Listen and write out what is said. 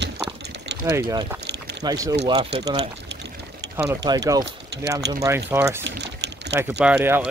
There you go. Makes it all worth it, doesn't it? Come to play golf in the Amazon rainforest, make a birdie out.